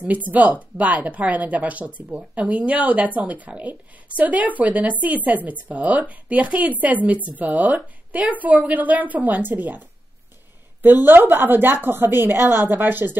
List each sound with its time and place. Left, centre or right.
0.0 s a woman's voice: centre